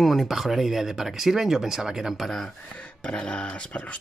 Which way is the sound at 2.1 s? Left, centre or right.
Centre.